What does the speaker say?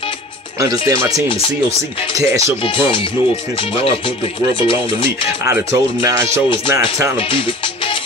Understand my team, the COC, cash over crumbs. No offense to Nas, but the world belong to me. I done told him 9 shoulders, 9 time to be the.